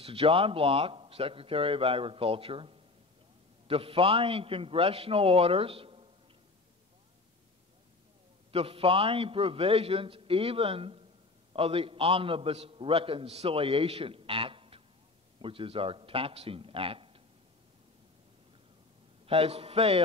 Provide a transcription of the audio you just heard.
Mr. John Block, Secretary of Agriculture, defying congressional orders, defying provisions even of the Omnibus Reconciliation Act, which is our taxing act, has failed.